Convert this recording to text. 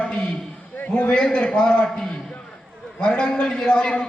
மூவேந்தர் பாராட்டி வருடங்கள் 2000.